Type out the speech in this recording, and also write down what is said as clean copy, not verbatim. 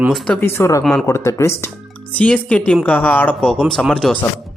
முஸ்தபிசுர் ரஹ்மான் கொடுத்த twist. CSK டீமுக்காக ஆடப்போகும் சமர் Joseph.